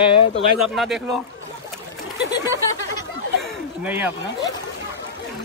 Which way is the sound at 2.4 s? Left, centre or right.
Centre.